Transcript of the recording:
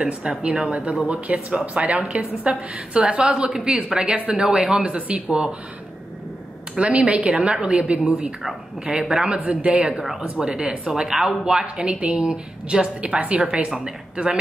And stuff, you know, like the little kiss, upside down kiss and stuff. So that's why I was a little confused, but I guess the No Way Home is a sequel. Let me make it. I'm not really a big movie girl, okay? But I'm a Zendaya girl is what it is. So like I'll watch anything just if I see her face on there. Does that